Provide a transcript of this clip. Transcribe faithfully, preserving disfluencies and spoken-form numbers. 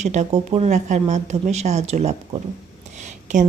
সেটা গোপন রাখার মাধ্যমে সাহায্য লাভ করো। কেন?